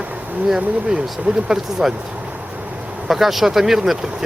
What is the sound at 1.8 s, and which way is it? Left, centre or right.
Speech, centre.